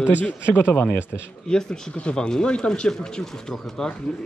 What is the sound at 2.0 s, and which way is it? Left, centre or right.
Speech, left.